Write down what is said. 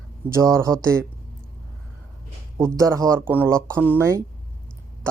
জ্বর হতে উদ্ধার হওয়ার কোনো লক্ষণ নেই।